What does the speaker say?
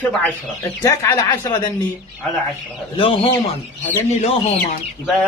ب10. التك على 10 ذني. على 10 هذا. لو هومان هذني لو هومان.